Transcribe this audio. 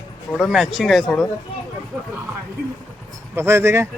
थोडं मॅचिंग आहे थोडं. बसायचं काय?